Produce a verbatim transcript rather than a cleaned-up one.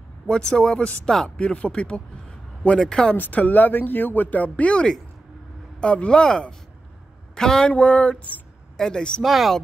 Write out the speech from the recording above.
whatsoever stop, beautiful people, when it comes to loving you with the beauty of love, kind words, and a smile.